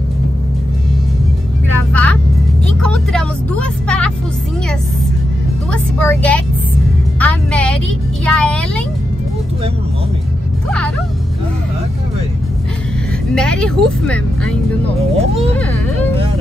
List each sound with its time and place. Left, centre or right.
1.9 s music: centre
2.6 s vehicle: centre
5.7 s music: centre
8.3 s a sound: centre
13.3 s speech: centre
15.1 s speech: centre